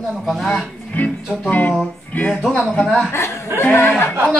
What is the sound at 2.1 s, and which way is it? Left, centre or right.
Speech, left.